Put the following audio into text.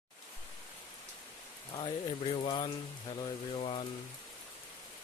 Hi everyone, hello everyone.